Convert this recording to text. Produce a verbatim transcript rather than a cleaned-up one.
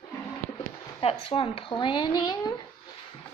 That's what I'm planning.